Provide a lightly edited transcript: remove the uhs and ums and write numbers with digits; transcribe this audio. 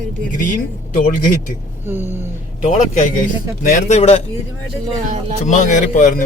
Green toll gate. ടോളൊക്കെ ആയി guys. നേരത്തെ ഇവിടെ ചുമ്മാ കയറി പോയായിരുന്നു.